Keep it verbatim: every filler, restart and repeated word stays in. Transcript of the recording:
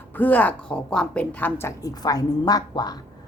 เพื่อขอความเป็นธรรมจากอีกฝ่ายหนึ่งมากกว่า